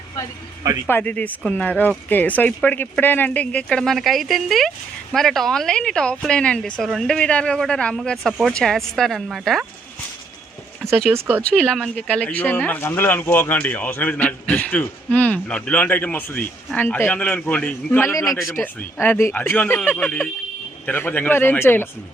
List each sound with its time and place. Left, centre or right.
0.9 s speech: left; by 9.6 s centre
11.1 s speech: right
11.4 s speech: centre
12.2 s speech: left
18.1 s a man's voice: left
18.6 s speech: left